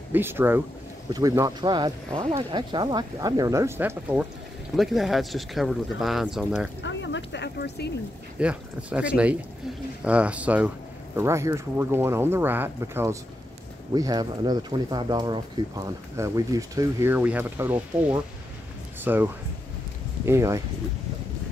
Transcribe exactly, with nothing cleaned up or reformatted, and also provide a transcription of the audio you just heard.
Bistro, which we've not tried. Oh, I like, actually, I like it. I've never noticed that before. Look at that, how it's just covered with the vines on there. Oh yeah, look at the outdoor seating. Yeah, that's, that's Pretty. neat. Mm-hmm. Uh, so, but right here's where we're going on the right, because we have another twenty-five dollar off coupon. Uh, we've used two here. We have a total of four. So anyway,